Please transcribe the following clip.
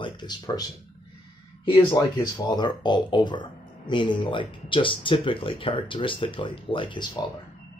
Like this person. He is like his father all over, meaning like just typically, characteristically like his father.